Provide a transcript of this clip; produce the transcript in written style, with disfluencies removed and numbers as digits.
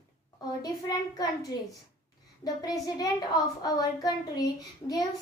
different countries. The president of our country gives